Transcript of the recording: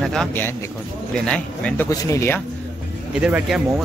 था क्या है, देखो लेना है, मैंने तो कुछ नहीं लिया। इधर बैठ के मोमोज।